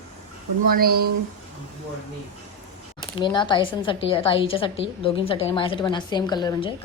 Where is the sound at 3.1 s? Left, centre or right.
Centre.